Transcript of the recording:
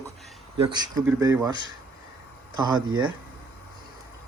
Yakışıklı bir bey var. Taha diye.